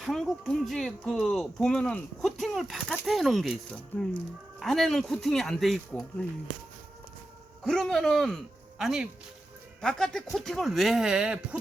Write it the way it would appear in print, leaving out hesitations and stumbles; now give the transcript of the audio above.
한국 봉지 그 보면은 코팅을 바깥에 해놓은 게 있어. 안에는 코팅이 안 돼 있고. 그러면은 아니 바깥에 코팅을 왜 해?